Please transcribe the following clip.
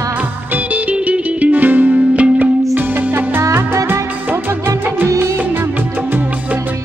සිත කතා කරයි ඔබ ගැන මේ නමුදු මුවගොළුයි.